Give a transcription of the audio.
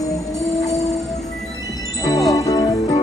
Oh.